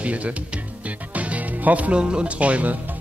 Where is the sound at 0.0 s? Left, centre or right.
Right.